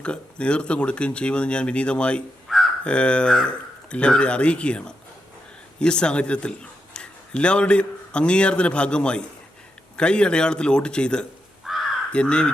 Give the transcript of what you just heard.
നേതൃത്വം കൊടുക്കുകയും ചെയ്യുമെന്ന് ഞാൻ വിനീതമായി എല്ലാവരെയും അറിയിക്കുകയാണ്. ഈ സാഹചര്യത്തിൽ എല്ലാവരുടെയും അംഗീകാരത്തിന്റെ ഭാഗമായി കൈ അടയാളത്തിൽ വോട്ട് ചെയ്ത് എന്നെ.